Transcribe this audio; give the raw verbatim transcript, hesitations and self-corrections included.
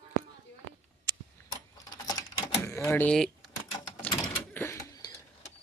ನೋಡಿ.